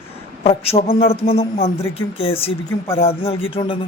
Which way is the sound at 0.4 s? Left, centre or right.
Left.